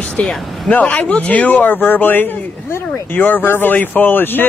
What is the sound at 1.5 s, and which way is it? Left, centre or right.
Speech, left.